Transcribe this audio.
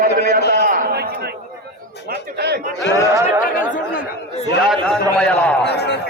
तुम्ही आता या समयाला.